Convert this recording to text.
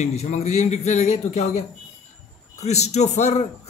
English. हम अंग्रेजी में लिखने लगे तो क्या हो गया, क्रिस्टोफर।